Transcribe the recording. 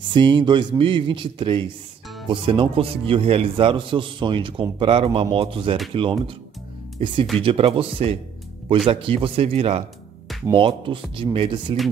Se em 2023 você não conseguiu realizar o seu sonho de comprar uma moto 0 km, esse vídeo é para você, pois aqui você virá motos de média cilindrada.